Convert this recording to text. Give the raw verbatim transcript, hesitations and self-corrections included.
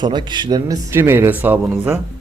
Sonra kişileriniz Gmail hesabınıza.